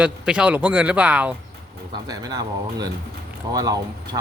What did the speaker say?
ไปเช่าหลวงพ่อเงินหรือเปล่า โอ้300,000ไม่น่าพอเพราะเงิน เพราะว่าเราเช่า